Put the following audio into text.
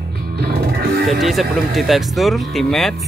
Jadi sebelum ditekstur, di match.